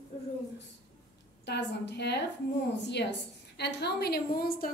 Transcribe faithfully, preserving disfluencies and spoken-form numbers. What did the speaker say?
Rooms. Doesn't have moons, yes. And how many moons does